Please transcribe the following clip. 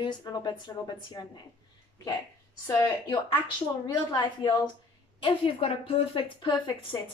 Lose little bits here and there. Okay, so your actual real life yield, if you've got a perfect, perfect set.